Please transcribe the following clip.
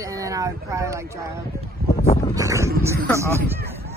And then I would probably like dry up.